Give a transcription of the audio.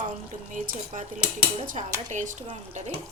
బాగుంటుంది, చపాతీలకి కూడా చాలా టేస్ట్గా ఉంటుంది.